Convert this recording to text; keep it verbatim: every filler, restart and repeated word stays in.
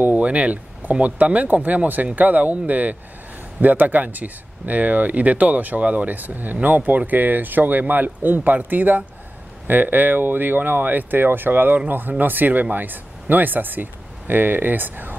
En él, como también confiamos en cada uno de, de atacantes eh, y de todos los jugadores. No porque jogue mal un partida, eh, eu digo: "No, este jogador no, no sirve más". No es así. Eh, es.